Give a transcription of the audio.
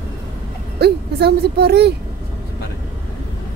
Uy, kasama si pare. Pare.